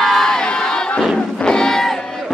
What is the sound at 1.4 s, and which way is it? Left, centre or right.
Music, centre.